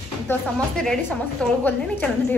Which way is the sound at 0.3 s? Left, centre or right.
Centre.